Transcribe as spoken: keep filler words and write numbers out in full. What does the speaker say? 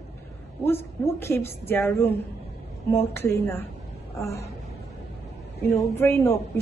Who's, who keeps their room more cleaner? Uh, you know, growing up, we